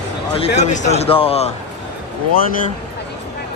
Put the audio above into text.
Ali tem o stand da Warner.